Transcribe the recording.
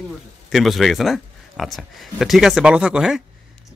3 বছর হয়ে গেছে না? আচ্ছা, তা ঠিক আছে, ভালো থাকো। হ্যাঁ।